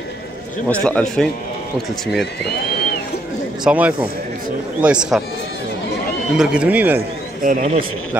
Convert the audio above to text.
واصله 2300 درهم. السلام عليكم، الله يسخر. المرقد منين هذه؟ العناصر.